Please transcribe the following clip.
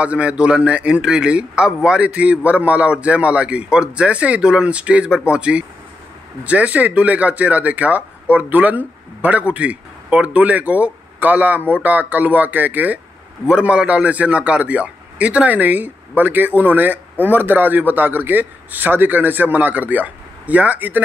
में दुल्हन ने एंट्री ली। अब वारी थी वरमाला और जयमाला की, और जैसे ही दुल्हन स्टेज पर पहुंची, जैसे ही दूल्हे का चेहरा देखा और दुल्हन भड़क उठी और दूल्हे को काला मोटा कलवा कह के वरमाला डालने से नकार दिया। इतना ही नहीं बल्कि उन्होंने उम्र दराज भी बता करके शादी करने से मना कर दिया। यहाँ इतने।